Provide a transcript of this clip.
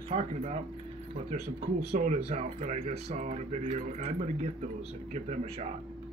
Talking about, but there's some cool sodas out that I just saw in a video, and I'm going to get those and give them a shot.